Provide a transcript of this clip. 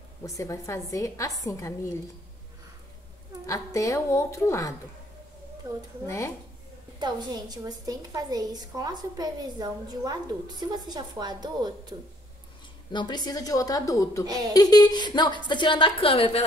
Você vai fazer assim, Camille. Até o outro lado. Até o outro lado. Né? Então, gente, você tem que fazer isso com a supervisão de um adulto. Se você já for adulto... Não precisa de outro adulto. É. Não, você tá tirando a câmera, pera.